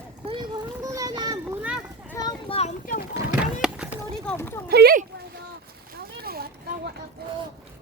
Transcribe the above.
그리고 한국에는 문화체험과 엄청 놀이가 엄청 많다고 해서 여기로 왔다고 하고.